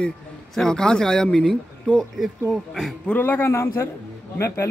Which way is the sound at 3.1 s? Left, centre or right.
Left.